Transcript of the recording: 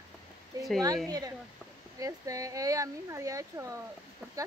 Igual, mire, ella misma había hecho, porque